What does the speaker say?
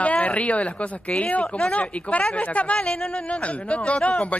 Me río de las cosas que hice y cómo no, pará, no está mal, no. Todos tus compañeros.